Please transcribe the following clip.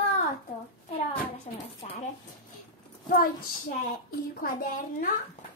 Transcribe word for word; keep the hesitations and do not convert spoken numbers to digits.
Vuoto, però lasciamolo stare. Poi c'è il quaderno.